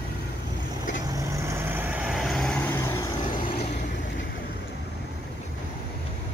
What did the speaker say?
(no speech)